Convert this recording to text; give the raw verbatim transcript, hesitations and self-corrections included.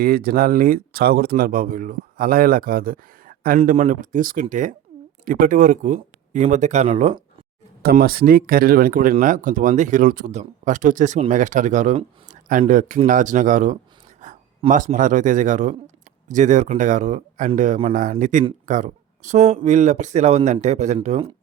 జనాల్ని చావగొడుతున్నారు బాబు వీళ్ళు, అలా ఇలా కాదు. అండ్ మనం ఇప్పుడు తీసుకుంటే ఇప్పటి వరకు ఈ మధ్య కాలంలో తమ సినీ కెరీర్ వెనుకబడిన కొంతమంది హీరోలు చూద్దాం. ఫస్ట్ వచ్చేసి మన మెగాస్టార్ గారు అండ్ కింగ్ నాగార్జున గారు, మాస్ మహారాజ్ రవితేజ గారు, విజయ్ దేవరకొండ గారు అండ్ మన నితిన్ గారు. సో వీళ్ళ పరిస్థితి ఎలా ఉందంటే ప్రజెంట్.